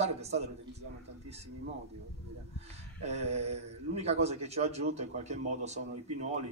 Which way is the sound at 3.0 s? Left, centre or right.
Centre.